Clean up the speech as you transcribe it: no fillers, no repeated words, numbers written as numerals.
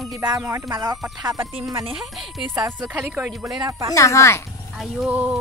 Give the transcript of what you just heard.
দিবা, মই তোমাৰ লগত কথা পাতিম, মানে ৰিচাৰ্জটো খালি কৰি দিবলৈ নাপাহৰিবা। নহয়। আইঅ।